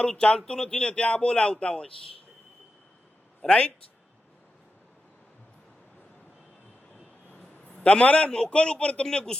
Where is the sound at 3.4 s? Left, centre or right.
Centre.